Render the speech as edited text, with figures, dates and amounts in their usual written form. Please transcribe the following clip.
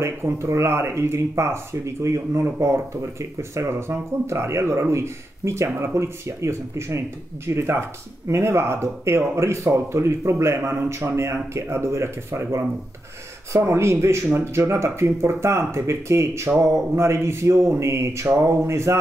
Controllare il Green Pass, io dico io non lo porto perché questa cosa sono contraria, allora lui mi chiama la polizia, io semplicemente giro i tacchi, me ne vado e ho risolto il problema, non c'ho neanche a dover a che fare con la multa. Sono lì invece una giornata più importante perché ho una revisione, ho un esame.